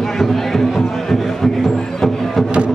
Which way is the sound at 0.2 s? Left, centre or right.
Centre.